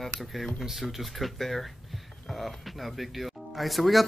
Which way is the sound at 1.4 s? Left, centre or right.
Centre.